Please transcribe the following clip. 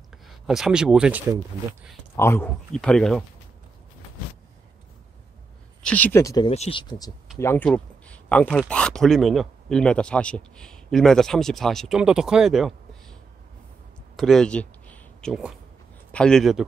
한 35cm 되는 텐데, 아유, 이파리가요 70cm 되겠네. 70cm. 양쪽으로 양팔을 딱 벌리면요 1m 40, 1m 30, 40. 좀 더 커야 돼요. 그래야지 좀 달리기도.